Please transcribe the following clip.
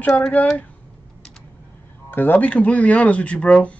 Jotter guy? Because I'll be completely honest with you, bro.